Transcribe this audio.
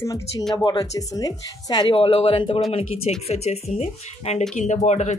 మనకి చిన్న బార్డర్ వచ్చేస్తుంది. శారీ ఆల్ ఓవర్ అంతా కూడా మనకి చెక్స్ వచ్చేస్తుంది. అండ్ కింద బార్డర్.